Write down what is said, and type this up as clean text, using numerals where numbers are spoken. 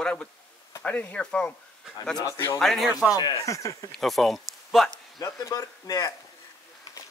I didn't hear foam. I didn't hear foam. No foam. But nothing but net.